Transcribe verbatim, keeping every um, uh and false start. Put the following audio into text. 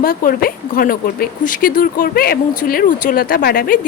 করবে, ঘন করবে, খুশকি দূর করবে এবং চুলের উজ্জ্বলতা বাড়াবে।